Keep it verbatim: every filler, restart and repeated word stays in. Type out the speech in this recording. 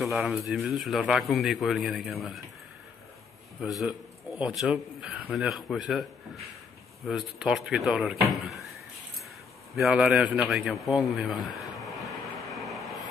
Larimiz deymiz, shular vakuumdek qo'yilgan ekan mana. O'zi ochib, bunday qilib qo'ysa, o'zi tortib ketaverar ekan mana. Bu yoqlari ham shunaqa ekan, polniy mana.